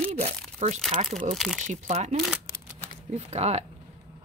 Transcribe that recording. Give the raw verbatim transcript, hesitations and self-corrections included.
But first pack of O P C Platinum, we've got